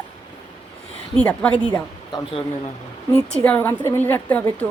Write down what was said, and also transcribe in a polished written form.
দিয়ে দাও, তোমাকে দিয়ে দাও। নিচ্ছি, দাঁড়াও, গামছাটা মেলে রাখতে হবে তো।